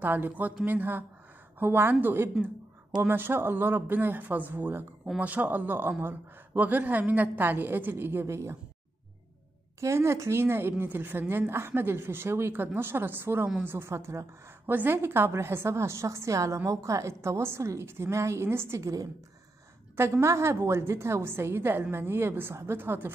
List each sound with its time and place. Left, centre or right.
0.0 s speech: right
9.8 s a woman's voice: right